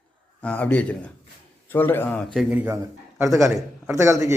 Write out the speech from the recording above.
அப்படியே வச்சுருங்க. சொல்கிறேன். சரி, இங்கே வாங்க. அடுத்த கால், அடுத்த காலத்துக்கு.